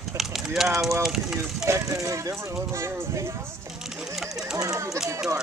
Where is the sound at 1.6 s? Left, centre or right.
Right.